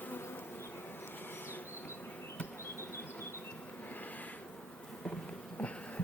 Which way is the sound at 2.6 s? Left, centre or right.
Left.